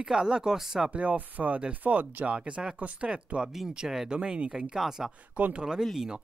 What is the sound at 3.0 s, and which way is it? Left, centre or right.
Speech, right.